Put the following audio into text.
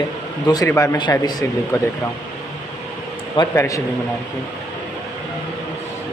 दूसरी बार मैं शायद इस शिवलिंग को देख रहा हूँ। बहुत प्यारी शिवलिंग बना रखी है।